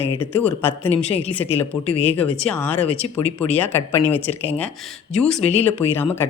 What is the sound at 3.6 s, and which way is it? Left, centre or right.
Speech, centre.